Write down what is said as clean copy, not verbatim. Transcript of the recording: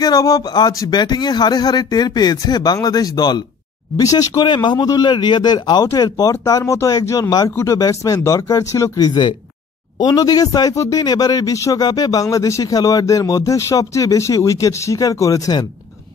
এর অভাব আজ ব্যাটিংয়ে হারে হারে টের পেয়েছে বাংলাদেশ দল। বিশেষ করে মাহমুদুল্লাহ রিয়াদের আউটের পর তার মতো একজন মারকুটে ব্যাটসম্যান দরকার ছিল ক্রিজে। অন্যদিকে সাইফুদ্দিন এবারের বিশ্বকাপে বাংলাদেশি খেলোয়াড়দের মধ্যে সবচেয়ে বেশি উইকেট শিকার করেছেন।